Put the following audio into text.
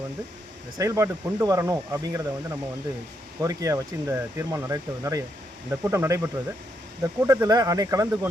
வந்து இந்த செயல்பாட்டுக்கு கொண்டு வரணும் அப்படிங்கிறத வந்து நம்ம வந்து கோரிக்கையாக வச்சு இந்த தீர்மானம் இந்த கூட்டம் நடைபெற்றது. இந்த கூட்டத்தில் கலந்து கொண்ட.